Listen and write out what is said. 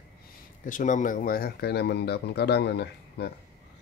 Cây số 5 này cũng vậy ha, cây này mình đợt mình có đăng rồi nè. Nè.